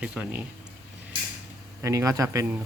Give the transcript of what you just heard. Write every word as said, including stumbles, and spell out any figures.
ในส่วนนี้ อันนี้ก็จะเป็น